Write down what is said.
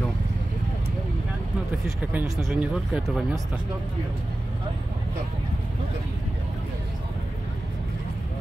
Ну, эта фишка, конечно же, не только этого места.